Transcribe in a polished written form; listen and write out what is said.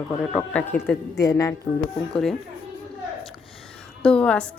করে, টকটা খেতে দেয় না আর কি ওইরকম করে। তো আজকে।